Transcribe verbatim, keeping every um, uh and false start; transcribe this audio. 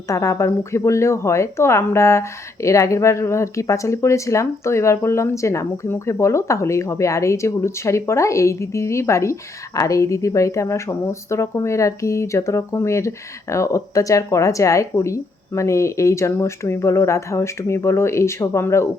তারা আবার মুখে বললেও হয়। তো আমরা এর আগেরবার আর কি পাঁচালি পড়েছিলাম, তো এবার বললাম যে না, মুখে মুখে বলো তাহলেই হবে। আর এই যে হলুদ শাড়ি পরা, এই দিদিরই বাড়ি। আর এই দিদির বাড়িতে আমরা সমস্ত রকমের আর কি যত রকমের অত্যাচার করা যায় করি, মানে এই জন্মাষ্টমী বলো, রাধা অষ্টমী বলো, এইসব আমরা।